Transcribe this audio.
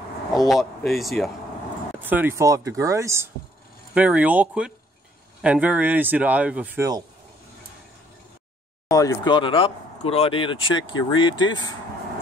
A lot easier. 35 degrees, very awkward and very easy to overfill. While you've got it up, good idea to check your rear diff.